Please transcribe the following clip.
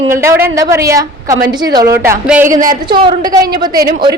നിങ്ങളുടെ അവിടെ എന്താ പറയാ? കമന്റ് ചെയ്തോളൂ കേട്ടാ. വൈകുന്നേരത്തെ ചോറുണ്ട് കഴിഞ്ഞപ്പോഴത്തേനും ഒരു